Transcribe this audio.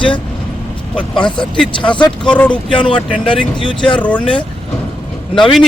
છે. 65થી 66 કરોડ રૂપિયાનું આ ટેન્ડરિંગ થયું છે. આ રોડને નવીની.